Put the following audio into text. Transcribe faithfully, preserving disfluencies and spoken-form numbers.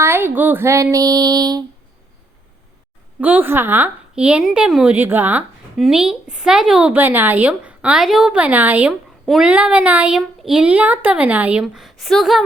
ഗുഹനേ. ഗുഹ, എന്റെ മുരുക, നീ സരൂപനായും അരൂപനായും ഉള്ളവനായും ഇല്ലാത്തവനായും സുഖ.